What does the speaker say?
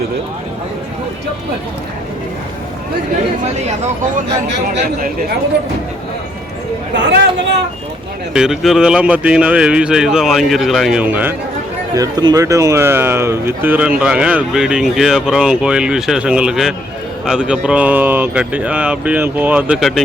இது. இருக்கிறதெல்லாம் பார்த்தீங்கன்னாவே ஹெவி சைஸ் தான் வாங்கியிருக்கிறாங்க இவங்க. எடுத்துன்னு போயிட்டு இவங்க விற்றுக்கிறேன்றாங்க. ப்ரீடிங்க்கு, அப்புறம் கோயில் விசேஷங்களுக்கு, அதுக்கப்புறம் கட்டி அப்படியே போகாது கட்டிங்.